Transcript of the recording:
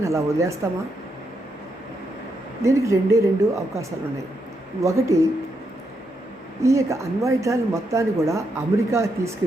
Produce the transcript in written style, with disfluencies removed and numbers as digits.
అలా వదిలేస్తామా? దీనికి రెండే రెండు అవకాశాలు ఉన్నాయి. ఒకటి, ఈ యొక్క అణ్వాయుధాల మొత్తాన్ని కూడా అమెరికా తీసుకు.